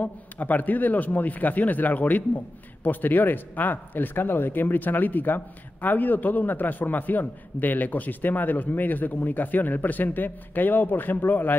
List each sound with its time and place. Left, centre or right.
0.0 s speech: left